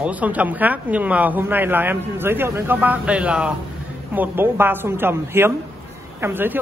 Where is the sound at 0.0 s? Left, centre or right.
Centre.